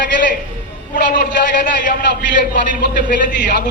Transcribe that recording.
গেলে পুরানোর জায়গা নাই, আমরা বিলের পানির মধ্যে ফেলে দিই, আগুন।